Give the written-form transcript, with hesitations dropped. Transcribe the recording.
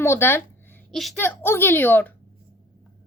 Model. İşte o geliyor.